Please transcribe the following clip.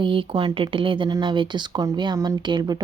ಈ ಕ್ವಾಂಟಿಟಿಲಿ ಇದನ್ನು ನಾವು ಹೆಚ್ಚಿಸ್ಕೊಂಡ್ವಿ. ಅಮ್ಮನ ಕೇಳಿಬಿಟ್ಟು.